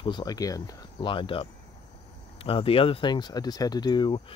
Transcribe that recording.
Was again lined up. The other things I just had to do.